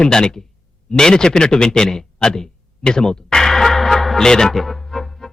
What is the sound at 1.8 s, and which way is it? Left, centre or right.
Speech, centre.